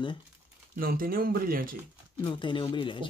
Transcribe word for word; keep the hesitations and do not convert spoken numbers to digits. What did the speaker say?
Né? Não tem nenhum brilhante aí. Não tem nenhum brilhante.